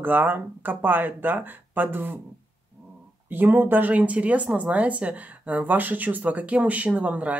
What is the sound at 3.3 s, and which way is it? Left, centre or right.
Speech, right.